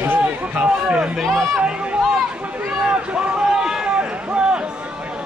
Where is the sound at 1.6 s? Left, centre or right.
Right.